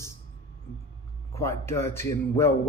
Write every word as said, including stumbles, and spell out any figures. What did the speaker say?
Quite dirty and well.